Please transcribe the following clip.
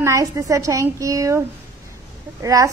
Nice দিছে, thank you. Raj.